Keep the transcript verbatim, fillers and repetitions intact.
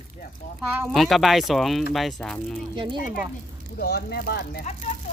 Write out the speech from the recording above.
พาเอามา ของกระบายสองบ่ายสามนึง เดี๋ยวนี้น่ะบอก อุดรแม่บ้านแม่